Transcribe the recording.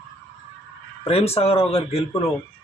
ప్రేమ్ సాగర్రావు గారి గెలుపులో.